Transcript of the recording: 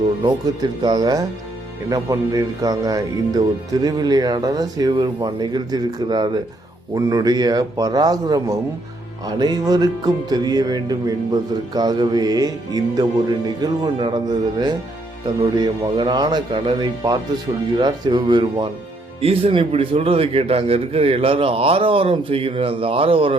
ஒரு நோக்கத்திற்காக என்ன பண்ணியிருக்காங்க, இந்த ஒரு திருவிளையாடலை சிவபெருமான் நிகழ்த்தியிருக்கிறாரு. உன்னுடைய பராக்கிரமம் அனைவருக்கும் தெரிய வேண்டும் என்பதற்காகவே இந்த ஒரு நிகழ்வு நடந்ததுன்னு தன்னுடைய மகனான கண்ணனை பார்த்து சொல்கிறார் சிவபெருமான். ஈசன் இப்படி சொல்றதை கேட்டாங்க இருக்கிற எல்லாரும் ஆரவாரம் செய்கிற அந்த ஆரவாரம்.